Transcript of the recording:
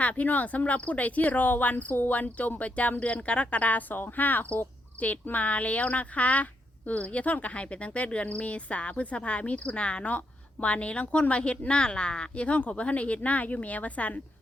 ค่ะพี่น้องสำหรับผู้ใดที่รอวันฟูวันจมประจำเดือนกรกฎาคม2567มาแล้วนะคะเออยายท่อนก็ให้ไปตั้งแต่เดือนเมษาพฤษภามิถุนาเนาะวันนี้ลังคนมาเฮ็ดหน้าหลายายท่อนขอบ่ทันได้เฮ็ดหน้าอยู่แหม่ว่าซั่น